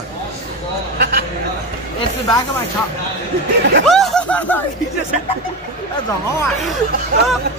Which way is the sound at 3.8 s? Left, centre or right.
Centre.